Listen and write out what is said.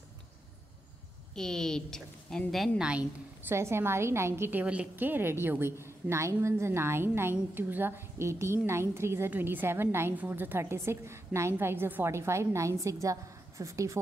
8 and then 9। सो ऐसे हमारी 9 की टेबल लिख के रेडी हो गई। 9 1 ज़ा 9, 9 2 ज़ा 18, 9 3 ज़ा 27, 9 4 ज़ा 36, 9 5 ज़ा 45, 9 6 ज़ा 54।